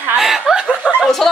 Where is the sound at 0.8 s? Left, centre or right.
Left.